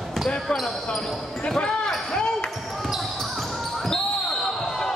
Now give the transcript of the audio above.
Stay in front of him, Tony. No!